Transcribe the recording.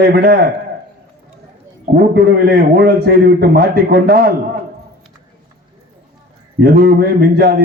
விட கூட்டுறவிலே ஊழல் செய்துவிட்டு மாட்டிக்கொண்டால் எதுவுமே மிஞ்சாது.